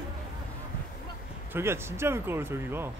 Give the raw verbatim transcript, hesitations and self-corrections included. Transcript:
저기가 진짜 미끄러워, 저기가.